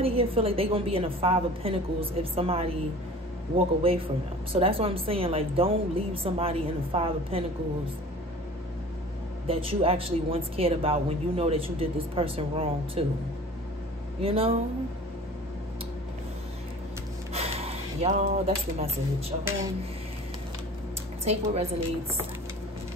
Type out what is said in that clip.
Here feel like they gonna be in a Five of Pentacles if somebody walk away from them. So that's what I'm saying. Like, don't leave somebody in the Five of Pentacles that you actually once cared about when you know that you did this person wrong too. You know? Y'all, that's the message, okay? Take what resonates.